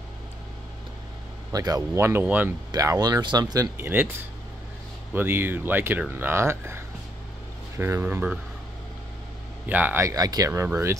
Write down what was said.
Like a 1-to-1 balun or something in it, whether you like it or not. I remember. Yeah, I can't remember.